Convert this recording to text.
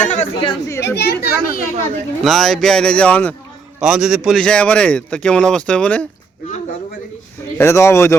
না, এই বেআইনে যে অন যদি পুলিশ আয় পারে তো কেমন অবস্থা হবে না? এটা তো অবৈধ।